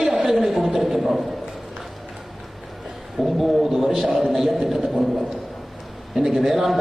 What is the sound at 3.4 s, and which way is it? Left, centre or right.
A man's voice, centre.